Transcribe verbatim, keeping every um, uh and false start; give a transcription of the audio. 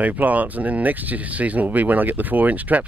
Plants, and then next season will be when I get the four inch trap.